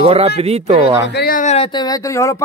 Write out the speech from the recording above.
Llegó rapidito. No quería ver a este yo lo.